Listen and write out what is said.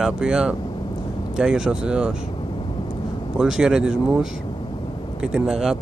Θεραπεία και Άγιος ο Θεός. Πολλούς χαιρετισμούς και την αγάπη.